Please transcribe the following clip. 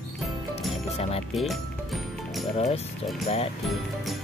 Nah, bisa mati. Terus coba di.